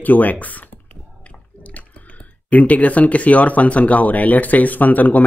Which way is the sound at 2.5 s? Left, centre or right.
Left.